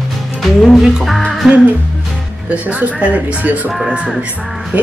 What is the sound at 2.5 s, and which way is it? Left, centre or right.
Speech, centre.